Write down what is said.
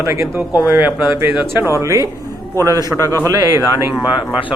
কিন্তু কমে আপনারা পেয়ে যাচ্ছেন অনলি 1500 টাকা হলে এই রানিং মার্শাল।